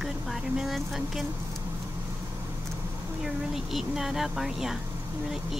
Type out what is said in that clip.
Good watermelon pumpkin. Oh, you're really eating that up, aren't ya? You really